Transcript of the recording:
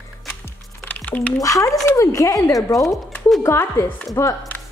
How does he even get in there, bro? Who got this? But.